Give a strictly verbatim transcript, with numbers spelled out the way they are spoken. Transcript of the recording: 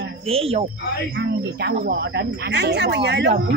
Ghé vô ăn gì trâu bò trên ăn xong rồi về luôn.